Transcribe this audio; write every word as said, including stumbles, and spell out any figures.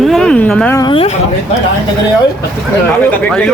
Mm, naman. Ay,